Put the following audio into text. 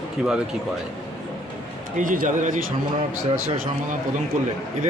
কীভাবে কী করা যায়। এই যে যাদের আজ এই সম্মাননা, সেরা সেরা সম্মাননা প্রদান করলেন, এদের।